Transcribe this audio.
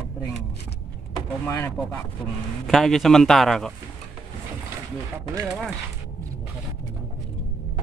Tring. Komane pokak bung. Gak, iki sementara kok. Lho, kabele ya, Mas.